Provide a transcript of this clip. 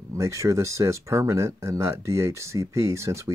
Make sure this says permanent and not DHCP since we